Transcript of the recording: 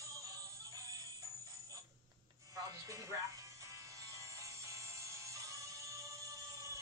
Meteorologist Vicki Graff.